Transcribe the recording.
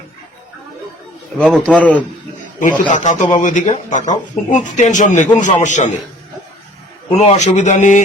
বাবু তোমার তুমি একটু তাকাও তো বাবু, এদিকে তাকাও। কোনো টেনশন নেই, কোনো সমস্যা নেই, কোনো অসুবিধা নেই।